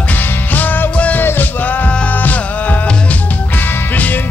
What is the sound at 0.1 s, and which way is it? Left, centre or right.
Music, left.